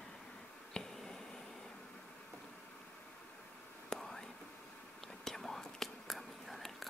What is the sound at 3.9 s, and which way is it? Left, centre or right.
Whispering, centre.